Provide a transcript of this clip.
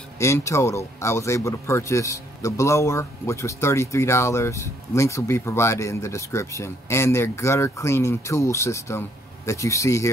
In total, I was able to purchase the blower, which was $33. Links will be provided in the description, and their gutter cleaning tool system that you see here.